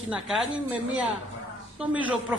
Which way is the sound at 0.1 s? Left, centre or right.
Centre.